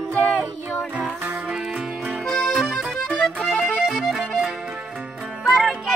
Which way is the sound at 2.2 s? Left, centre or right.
Centre.